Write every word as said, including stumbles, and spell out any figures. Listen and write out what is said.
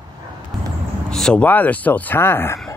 So while there's still time,